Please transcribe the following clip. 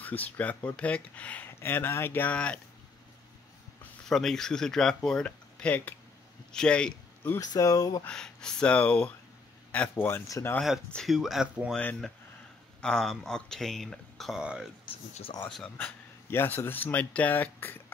Exclusive Draftboard pick, and I got from the exclusive draft board pick Jey Uso, so F1. So now I have two F1 Octane cards, which is awesome. Yeah, so this is my deck.